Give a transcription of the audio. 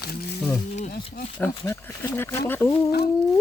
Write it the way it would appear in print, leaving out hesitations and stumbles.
เอา งัด งัด งัด งัด งัด โอ้